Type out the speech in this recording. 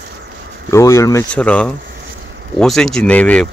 요 열매처럼 5cm 내외의.